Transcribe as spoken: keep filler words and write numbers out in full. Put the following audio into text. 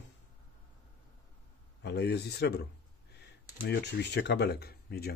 Ale jest i srebro. No i oczywiście kabelek miedziany.